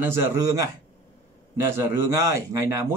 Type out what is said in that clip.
នឹងសរឿងហើយនៅសរឿងហើយថ្ងៃណាមួយ។